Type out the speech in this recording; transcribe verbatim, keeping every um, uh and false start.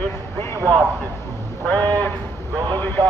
It's the Watson. Praise the living God.